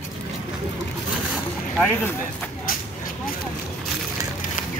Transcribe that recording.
ఐదు.